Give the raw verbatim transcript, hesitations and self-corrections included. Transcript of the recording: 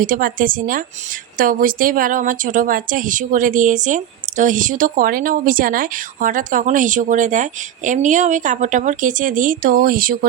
ধুইতে পারতেছি না। তো বুঝতেই পারো আমার ছোটো বাচ্চা হিসু করে দিয়েছে। তো হিসু তো করে না ও বিছানায়, হঠাৎ কখনো হিসু করে দেয়। এমনিও আমি কাপড় টাপড় কেচে দিই, তো ও হিসু করে।